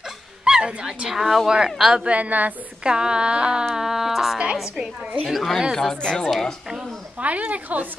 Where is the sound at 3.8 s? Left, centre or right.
Centre.